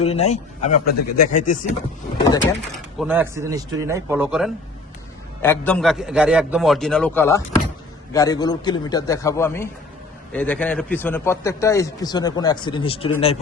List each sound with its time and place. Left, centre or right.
0.0 s a man's voice: centre
0.9 s speech: left
1.3 s a man's voice: left
3.0 s a man's voice: centre